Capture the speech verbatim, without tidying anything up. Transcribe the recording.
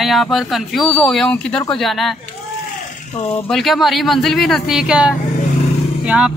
यहाँ पर कंफ्यूज हो गया हूँ किधर को जाना है, तो बल्कि हमारी मंजिल भी नज़दीक है यहाँ।